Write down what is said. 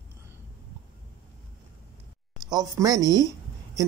Of many in